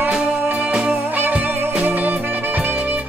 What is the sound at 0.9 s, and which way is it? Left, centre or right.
Music, right.